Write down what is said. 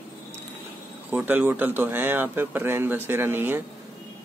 Hotel वोटल तो है यहाँ पे, पर रैन बसेरा नहीं है।